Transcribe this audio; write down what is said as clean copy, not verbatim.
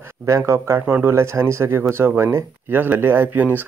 Bank of काठमाडौँलाई छानिसकेको छ भने यसले आइपिओ।